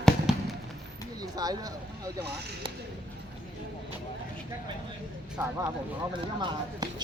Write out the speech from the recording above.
นี่ยิงซ้ายด้วยเอาจังหวะ ถามว่าผมสองรอบวันนี้ก็มา